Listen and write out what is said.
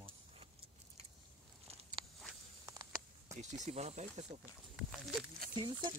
HTC बनाता है कैसा?